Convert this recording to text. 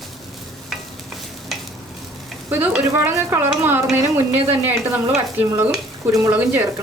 അപ്പോൾ ഇത് ഒരുപാടങ്ങ് കളർ മാറുന്നതിന് മുന്നേ തന്നെയായിട്ട് നമ്മൾ വറ്റൽമുളകും കുരുമുളകും ചേർക്കണം.